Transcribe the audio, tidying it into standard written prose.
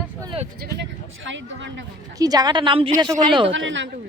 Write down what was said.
কি জায়গাটার নাম জিজ্ঞাসা করলে হতো।